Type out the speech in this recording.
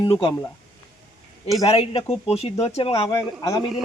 কমলা। এই ভ্যারাইটিটা খুব প্রসিদ্ধ হচ্ছে এবং আগামী দিনে।